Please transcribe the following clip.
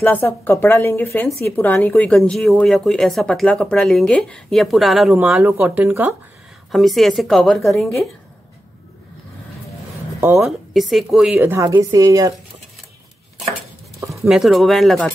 पतला सा कपड़ा लेंगे फ्रेंड्स, ये पुरानी कोई गंजी हो या कोई ऐसा पतला कपड़ा लेंगे या पुराना रुमाल हो कॉटन का, हम इसे ऐसे कवर करेंगे और इसे कोई धागे से या मैं तो रबर बैंड लगाती।